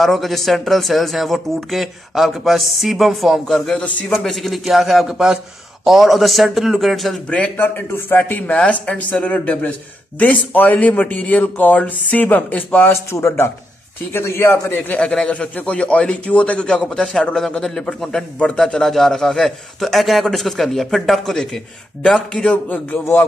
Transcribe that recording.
के जो central sales हैं वो टूट के आपके पास सीबम फॉर्म कर गए। तो सीबम बेसिकली क्या है आपके पास? All of the centrally located cells break down into fatty mass and cellular debris. This oily material called sebum is passed through the duct. ठीक है, तो ये आपने देख लिया एकेनाई के स्ट्रक्चर को। ये ऑयली क्यों होता है? क्योंकि आपको पता है साइटोप्लाज्म के अंदर लिपिड कंटेंट बढ़ता चला जा रहा है। तो एकेनाई को डिस्कस कर लिया। फिर डक्ट को देखें, डक्ट की जो वो।